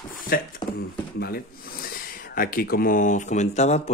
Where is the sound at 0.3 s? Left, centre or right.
Left.